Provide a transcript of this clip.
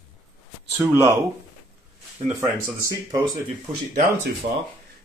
too low in the frame. So the seat post, if you push it down too far,